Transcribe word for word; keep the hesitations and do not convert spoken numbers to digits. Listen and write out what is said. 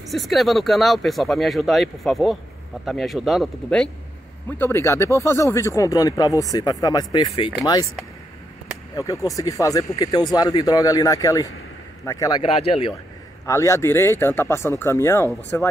Se inscreva no canal, pessoal, para me ajudar aí, por favor. Para tá me ajudando, tudo bem? Muito obrigado. Depois eu vou fazer um vídeo com o drone para você, para ficar mais perfeito. Mas é o que eu consegui fazer porque tem um usuário de droga ali naquela, naquela grade ali, ó. Ali à direita, onde tá passando o caminhão, você vai